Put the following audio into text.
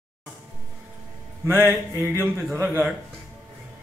मैं ADM Pithoragarh.